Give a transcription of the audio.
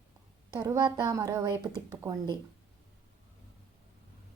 తరువాత మరోవైపు తిప్పుకోండి.